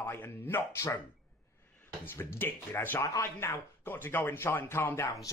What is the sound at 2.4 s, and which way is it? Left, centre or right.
Speech, left.